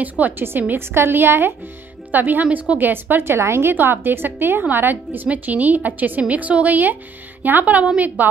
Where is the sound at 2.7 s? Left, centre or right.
Right.